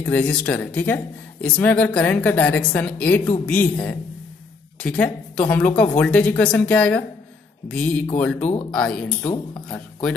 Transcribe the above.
एक रेजिस्टर है, ठीक है, इसमें अगर करंट का direction A to be है, ठीक है, तो हम लोग का वोल्टेज इक्वेशन क्या आएगा, V equal to I into R। कोई।